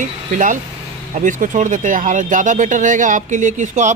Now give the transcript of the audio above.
फ़िलहाल अभी इसको छोड़ देते हैं। हाँ, ज़्यादा बेटर रहेगा आपके लिए कि इसको आप।